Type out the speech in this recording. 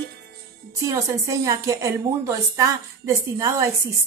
Sí nos enseña que el mundo está destinado a existir.